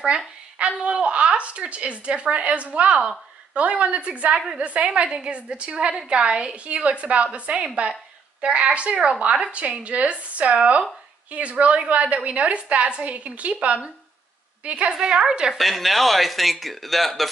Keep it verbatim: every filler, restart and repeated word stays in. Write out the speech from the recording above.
And the little ostrich is different as well. The only one that's exactly the same, I think, is the two-headed guy. He looks about the same, but there actually are a lot of changes. So he's really glad that we noticed that so he can keep them because they are different. And now I think that the